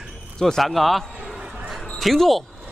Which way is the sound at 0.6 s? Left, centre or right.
Centre.